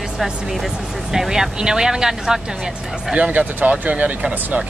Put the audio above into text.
Was supposed to be. This was his day. We haven't gotten to talk to him yet today. So. You haven't got to talk to him yet? He kind of snuck